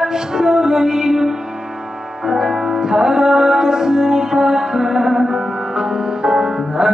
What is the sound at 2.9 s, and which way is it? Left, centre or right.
Music, right.